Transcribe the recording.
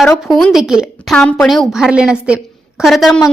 आरोप होऊन देखील ठामपणे उभारले नसते. खरं तर.